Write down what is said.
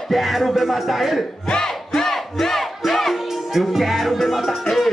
Quero ver matar ele. Eu quero ver matar ele.